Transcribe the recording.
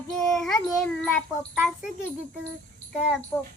હને મારા પપ્પા શું કીધું તું કે?